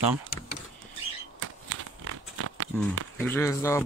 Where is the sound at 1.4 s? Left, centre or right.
Right.